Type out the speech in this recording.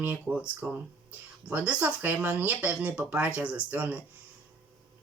Kłodzką. Władysław Herman, niepewny poparcia ze strony